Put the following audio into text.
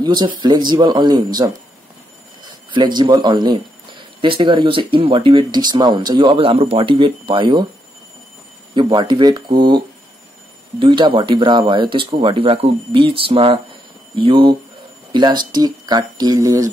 यो चाहिँ flexible only हुन्छ, flexible only. त्यस्तै गरेर यो चाहिँ इन्भर्टिब्रेट डिस्कमा हुन्छ। यो अब हाम्रो भर्टिब्रेट भयो, यो भर्टिब्रेटको दुईटा भर्टिब्रा भयो, त्यसको भर्टिब्राको बीचमा यो इलास्टिक कार्टिलेज।